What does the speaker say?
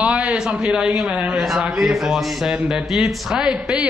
Øj, som Peter Ingemann han ville have sagt det for satan da. De tre B'er.